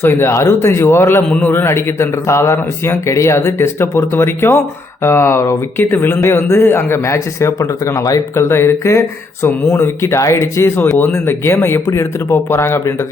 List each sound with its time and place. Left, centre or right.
0.0 s speech: left
1.3 s speech: left
5.8 s speech: left
8.4 s speech: left
10.8 s speech: left